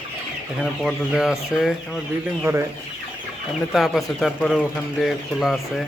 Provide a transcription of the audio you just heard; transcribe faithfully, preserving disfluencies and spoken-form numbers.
এখানে পর্দা দেওয়া আছে। আমার বিল্ডিং ঘরে এমনি তাপ আছে, তারপরে ওখান দিয়ে খোলা আছে।